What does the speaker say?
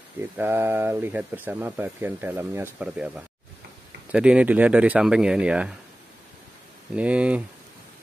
Kita lihat bersama bagian dalamnya seperti apa. Jadi ini dilihat dari samping ya ini ya. Ini.